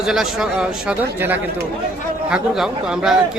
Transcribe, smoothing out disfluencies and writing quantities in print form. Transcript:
জেলা সদর জেলা কিন্তু ঠাকুরগাঁও। তো আমরা।